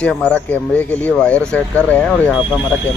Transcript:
हमारा कैमरे के लिए वायर सेट कर रहे हैं और यहाँ पर हमारा कैमरा।